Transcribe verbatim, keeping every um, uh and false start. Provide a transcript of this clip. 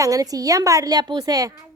അങ്ങനെ ചെയ്യാൻ പാടില്ല അപ്പൂസേ.